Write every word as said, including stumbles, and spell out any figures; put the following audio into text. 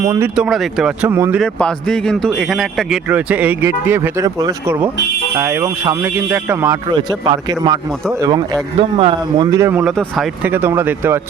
মন্দির তোমরা দেখতে পাচ্ছ, মন্দিরের পাশ দিয়েই কিন্তু এখানে একটা গেট রয়েছে, এই গেট দিয়ে ভেতরে প্রবেশ করব। এবং সামনে কিন্তু একটা মাঠ রয়েছে, পার্কের মাঠ মতো, এবং একদম মন্দিরের মূলত সাইড থেকে তোমরা দেখতে পাচ্ছ।